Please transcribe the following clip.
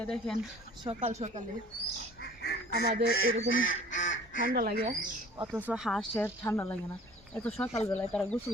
দেখেন সকাল সকালে আমাদের এরকম ঠান্ডা লাগে, অথচ হাঁসের ঠান্ডা লাগে না। এত সকালবেলায় তারা গোসল।